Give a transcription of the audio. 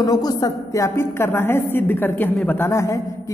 दोनों को सत्यापित करना है, सिद्ध करके हमें बताना है कि।